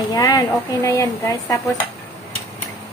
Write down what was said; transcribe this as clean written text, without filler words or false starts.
Ayan, okay na yan guys. Tapos,